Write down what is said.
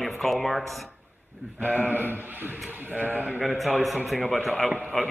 Of Karl Marx. I'm going to tell you something about the